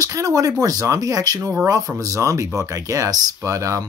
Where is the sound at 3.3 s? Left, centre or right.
Right.